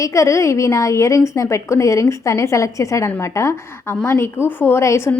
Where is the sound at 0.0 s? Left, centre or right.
Left.